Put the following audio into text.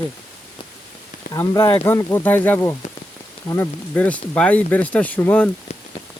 আমরা এখন কোথায় যাব? মানে ভাই ব্যারিস্টার সুমন।